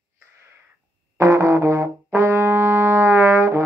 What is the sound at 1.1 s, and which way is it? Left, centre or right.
Brass instrument, right.